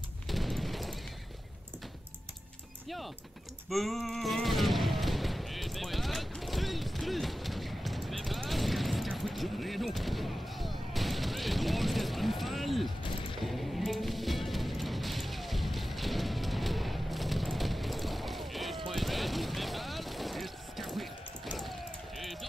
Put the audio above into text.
Ja. Redo. Redo. Anfall.